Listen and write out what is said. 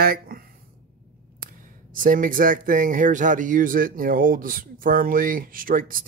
Same exact thing. Here's how to use it. You know, hold this firmly, strike the